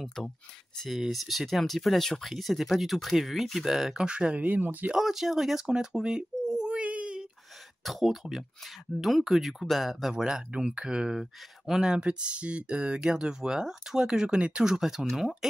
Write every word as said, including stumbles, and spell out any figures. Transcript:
Longtemps. C'est, c'était un petit peu la surprise, c'était pas du tout prévu, et puis bah, quand je suis arrivée, ils m'ont dit « Oh tiens, regarde ce qu'on a trouvé !» Oui! Trop trop bien. Donc euh, du coup, bah, bah voilà, donc euh, on a un petit euh, Gardevoir, toi que je connais toujours pas ton nom, et